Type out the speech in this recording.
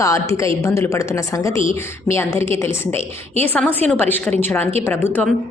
ఆర్థిక ఇబ్బందులు పడుతున్న సంగతి మీ అందరికీ తెలిసిందే. ఈ సమస్యను పరిష్కరించడానికి ప్రభుత్వం